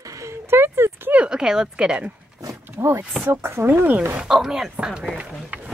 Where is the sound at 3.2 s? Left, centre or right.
Right.